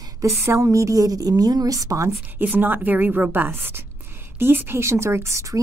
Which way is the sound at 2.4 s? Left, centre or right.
Right.